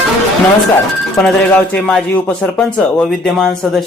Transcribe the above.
नमस्कार. पणदरे गावचे माजी उपसरपंच व विद्यमान सदस्य.